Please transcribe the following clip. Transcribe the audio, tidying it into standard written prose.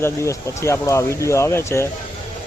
દિવસ પછી આપણો આ વિડીયો આવે છે.